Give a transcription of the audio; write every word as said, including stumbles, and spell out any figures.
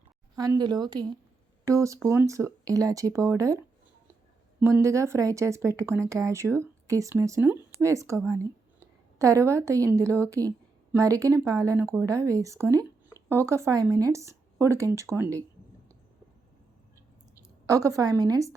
అందులోకి two spoons ఇలాచీ powder, ముందుగా fry చేసి పెట్టుకున్న క్యాషు కిస్మిస్ను వేసుకోవాలి. తరువాత ఇందులోకి మరిగిన పాలను కూడా వేసుకొని ఒక ఫైవ్ మినిట్స్ ఉడికించుకోండి. ఒక ఫైవ్ మినిట్స్.